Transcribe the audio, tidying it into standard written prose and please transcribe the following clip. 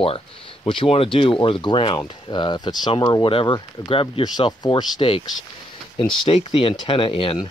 What you want to do, or the ground, if it's summer or whatever, grab yourself 4 stakes and stake the antenna in.